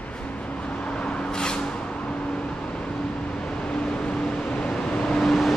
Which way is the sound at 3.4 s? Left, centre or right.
Left.